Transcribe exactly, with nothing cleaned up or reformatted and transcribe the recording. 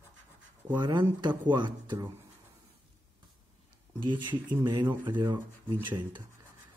quarantaquattro, dieci in meno ed era vincente.